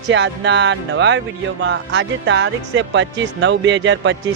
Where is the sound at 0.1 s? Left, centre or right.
Right.